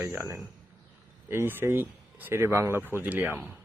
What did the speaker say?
জানেন। এই সেই শেরে বাংলা ফজলি আম।